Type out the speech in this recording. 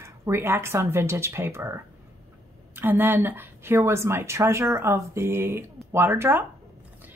Reacts on vintage paper. And then here was my treasure of the water drop.